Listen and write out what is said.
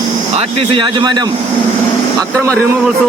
RTC యాజమాన్యం అక్రమ removals.